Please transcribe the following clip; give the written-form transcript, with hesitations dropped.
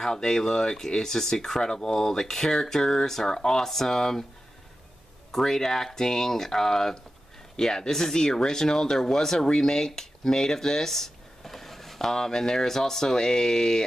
How they look. It's just incredible. The characters are awesome. Great acting. Yeah, this is the original. There was a remake made of this. And there is also a